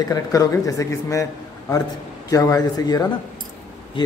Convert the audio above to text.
Connect करोगे, जैसे कि इसमें अर्थ क्या हुआ है, जैसे ये रहा ना, ये।